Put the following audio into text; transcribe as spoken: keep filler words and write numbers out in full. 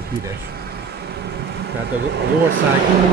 Üres. Tehát az, az ország.